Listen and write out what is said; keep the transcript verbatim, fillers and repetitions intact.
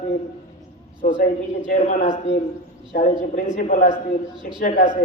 सोसायटीचे चेअरमन असतील, शाळेचे प्रिन्सिपल असतील, शिक्षक असेल.